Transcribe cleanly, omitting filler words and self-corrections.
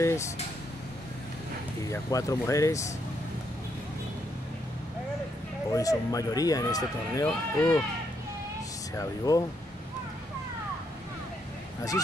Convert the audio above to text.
Y a 4 mujeres. Hoy son mayoría en este torneo. Se avivó. Así.